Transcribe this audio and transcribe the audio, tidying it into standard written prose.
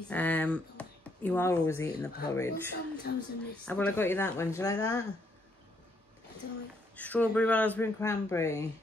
You are always eating the porridge. Sometimes I miss. Oh, well, I got you that one. Do you like that? Strawberry, raspberry and cranberry.